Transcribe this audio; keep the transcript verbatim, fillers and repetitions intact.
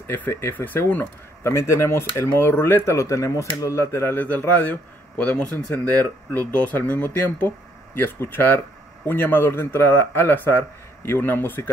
F F C uno. También tenemos el modo ruleta, lo tenemos en los laterales del radio. Podemos encender los dos al mismo tiempo y escuchar un llamador de entrada al azar y una música.